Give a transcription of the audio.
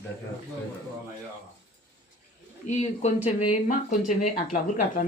ఈ కొంచెం వేయమ్మా, కొంచెం అట్లా ఊరికి అట్లా.